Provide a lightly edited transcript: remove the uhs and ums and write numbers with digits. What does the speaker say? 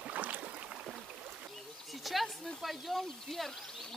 Сейчас мы пойдем вверх.